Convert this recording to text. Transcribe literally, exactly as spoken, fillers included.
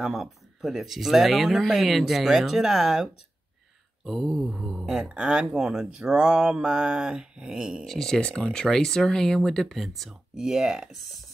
I'm gonna put it flat She's laying her on the paper. hand I'm gonna scratch it out. Oh. And I'm gonna draw my hand. She's just gonna trace her hand with the pencil. Yes.